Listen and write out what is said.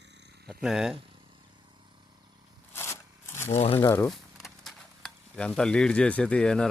అట్నే మోహన్ గారు ఇదంతా లీడ్ చేసేది.